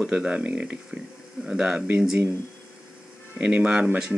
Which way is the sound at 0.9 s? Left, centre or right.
Centre.